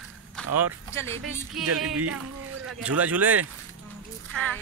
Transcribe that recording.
और जलेबी, जलेबी, झूला झूले। हाँ।